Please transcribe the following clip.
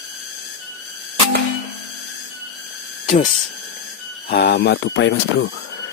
Jos. Hama tupai Mas Bro.